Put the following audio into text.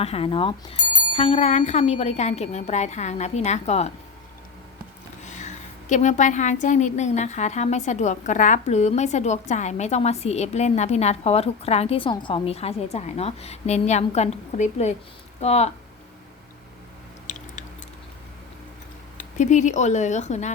หาน้อง ทางร้านค่ะมีบริการเก็บเงินปลายทางนะพี่นะก็ เก็บเงินปลายทางแจ้งนิดนึงนะคะ ถ้าไม่สะดวกรับหรือไม่สะดวกจ่ายไม่ต้องมา CF เล่นนะพี่นัทเพราะว่าทุกครั้งที่ส่งของมีค่าใช้จ่ายเนาะเน้นย้ำกันทุกคลิปเลย ก็ พี่ๆที่โอนเลยก็คือน่า